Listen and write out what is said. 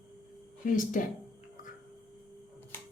Haystack.